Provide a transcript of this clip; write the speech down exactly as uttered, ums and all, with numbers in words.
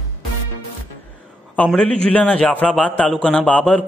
અમરેલી જિલ્લાના જાફરાબાદ તાલુકાના બાબર.